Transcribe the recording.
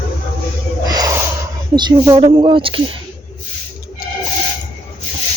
প্রচুর গরম গো আজকে।